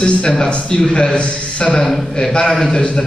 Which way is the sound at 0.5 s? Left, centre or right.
Left.